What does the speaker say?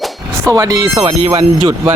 สวัสดี สวัสดีวันหยุดวัน